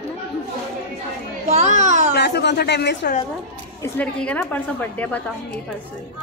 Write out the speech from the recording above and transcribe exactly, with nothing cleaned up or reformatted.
Class में कौन सा टाइम वेस्ट हो रहा था? इस लड़की का ना परसों बर्थडे बताऊंगी परसों।